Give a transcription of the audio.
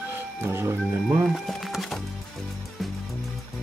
На жаль, нема.